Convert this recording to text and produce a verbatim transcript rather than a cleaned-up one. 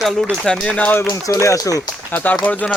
লুডুস, হ্যাঁ, নিয়ে নাও এবং চলে আসো। হ্যাঁ, তারপর জন্য।